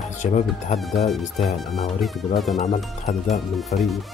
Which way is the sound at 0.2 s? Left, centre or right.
Centre.